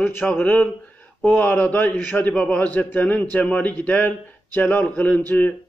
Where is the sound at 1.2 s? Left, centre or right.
Left.